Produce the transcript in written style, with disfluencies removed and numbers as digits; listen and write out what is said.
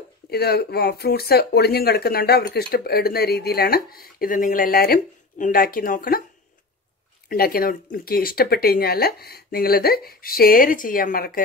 ഇത് ഫ്രൂട്ട്സ് ഒളിഞ്ഞും കിടക്കുന്നുണ്ട്, അവർക്ക് ഇഷ്ടപ്പെടുന്ന രീതിയിലാണ് ഇത്. നിങ്ങളെല്ലാവരും ഉണ്ടാക്കി നോക്കണം. ഉണ്ടാക്കി നോക്കി ഇഷ്ടപ്പെട്ട് കഴിഞ്ഞാൽ നിങ്ങളിത് ഷെയർ ചെയ്യാൻ മറക്കരുത്.